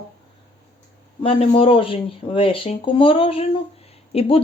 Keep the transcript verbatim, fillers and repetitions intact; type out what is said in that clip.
У мене морожень, вишеньку морожену, і буду.